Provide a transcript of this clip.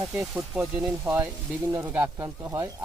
থাকে, food poisoning হয়, বিভিন্ন রোগে আক্রান্ত হয়।